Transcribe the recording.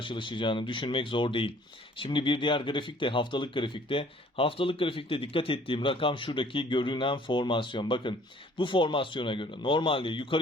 Karşılaşacağını düşünmek zor değil. Şimdi bir diğer grafikte, haftalık grafikte. Haftalık grafikte dikkat ettiğim rakam şuradaki görünen formasyon. Bakın, bu formasyona göre normalde yukarı